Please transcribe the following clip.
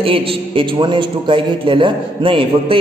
H, H1 H2 काय घेतलेलं नाही, फक्त.